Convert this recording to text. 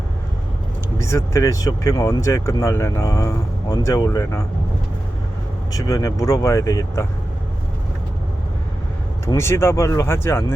미스터리 쇼핑 언제 끝날래나, 언제 올래나 주변에 물어봐야 되겠다. 동시다발로 하지 않는.